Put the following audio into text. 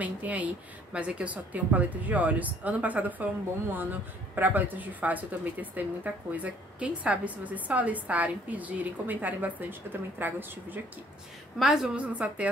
Comentem aí, mas aqui eu só tenho paleta de olhos. Ano passado foi um bom ano para paletas de face, eu também testei muita coisa. Quem sabe se vocês só listarem, pedirem, comentarem bastante, eu também trago este vídeo aqui. Mas vamos nos ater.